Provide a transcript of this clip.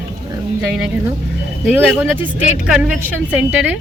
আমি জানি না কেন। যাই হোক, এখন যাচ্ছি স্টেট কনভেনশন সেন্টারে।